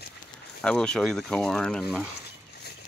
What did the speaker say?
I will show you the corn and the